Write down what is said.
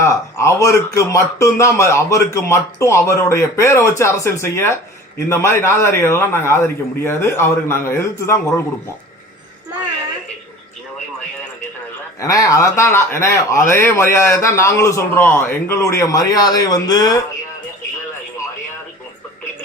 அவருக்கு மட்டும்தான், அவருக்கு மட்டும் அவருடைய பேரை வச்சு அரசியல் செய்ய இந்த மாதிரி நாதாரிகள் எல்லாம் நாங்க ஆதரிக்க முடியாது. அவருக்கு நாங்க எதிர்த்து தான் குரல் கொடுப்போம். இன்ன வரையும் மரியாதை நான் பேசினதில்ல. ஏன்னா அதைத்தான் ஏன்னா அதே மரியாதையை தான் நாங்களும் சொல்றோம். எங்களுடைய மரியாதை வந்து மரியாதை இல்ல, நீங்க மரியாதை. திருப்பி.